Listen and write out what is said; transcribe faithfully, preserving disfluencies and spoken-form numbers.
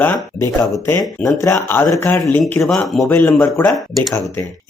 ಬೇಕಾಗುತ್ತೆ. ನಂತರ Aadhaar card link ಇರುವ ಮೊಬೈಲ್ ನಂಬರ್ ಕೂಡ ಬೇಕಾಗುತ್ತೆ.